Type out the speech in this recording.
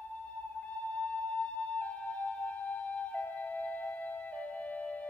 (no speech)